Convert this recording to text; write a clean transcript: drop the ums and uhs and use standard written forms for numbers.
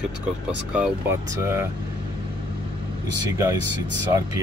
Hectopascal, but you see guys, it's RPM.